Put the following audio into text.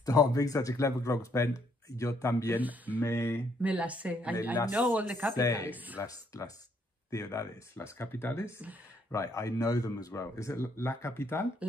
Stop being such a clever clog, Ben. Yo también me las sé. I know all the capitals. Las ciudades, las capitales. Right, I know them as well. Is it la capital?